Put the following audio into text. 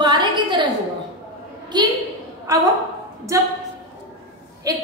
गुब्बारे की तरह हुआ कि अब जब एक।